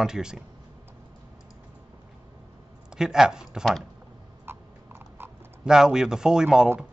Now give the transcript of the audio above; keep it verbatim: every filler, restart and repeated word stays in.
Onto your scene. Hit F to find it. Now we have the fully modeled